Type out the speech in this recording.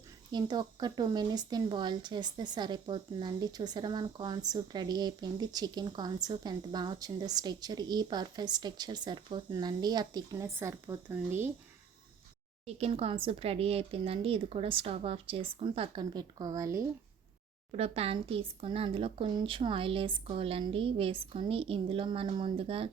ఇంత ఒక్క 2 మినిట్స్ దీన్ని బాయిల్ చేస్తే సరిపోతుందండి. చూసారా, మన corn soup ready అయిపోయింది. Chicken corn soup ఎంత బాగా వచ్చిందో స్ట్రక్చర్. ఈ పర్ఫెక్ట్ స్ట్రక్చర్ సరిపోతుందండి, ఆ థిక్నెస్ సరిపోతుంది. Chicken corn soup ready అయిపోయిందండి. ఇది కూడా స్టవ్ ఆఫ్ చేసుకుని పక్కన పెట్టుకోవాలి. ఇప్పుడు ప్యాన్ తీసుకుని అందులో కొంచెం ఆయిల్ వేసుకోవాలండి. వేసుకొని ఇందులో మనం ముందుగా